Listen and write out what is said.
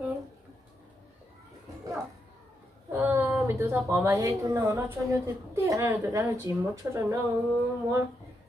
Mình tôi sao bỏ mà vậy tôi nó cho nhau thì tiền là tôi đang chỉ muốn cho nó muốn.